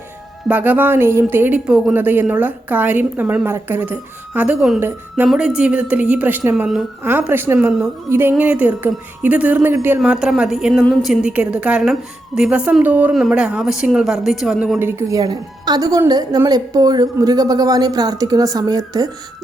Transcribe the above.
ഭഗവാനെയും തേടിപ്പോകുന്നത് എന്നുള്ള കാര്യം നമ്മൾ മറക്കരുത്. അതുകൊണ്ട് നമ്മുടെ ജീവിതത്തിൽ ഈ പ്രശ്നം വന്നു, ആ പ്രശ്നം വന്നു, ഇതെങ്ങനെ തീർക്കും, ഇത് തീർന്നു കിട്ടിയാൽ മാത്രം മതി എന്നൊന്നും ചിന്തിക്കരുത്. കാരണം ദിവസം തോറും നമ്മുടെ ആവശ്യങ്ങൾ വർദ്ധിച്ചു വന്നുകൊണ്ടിരിക്കുകയാണ്. അതുകൊണ്ട് നമ്മൾ എപ്പോഴും മുരുക ഭഗവാനെ പ്രാർത്ഥിക്കുന്ന സമയത്ത്